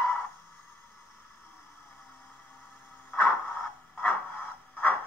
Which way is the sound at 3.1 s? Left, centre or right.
Left.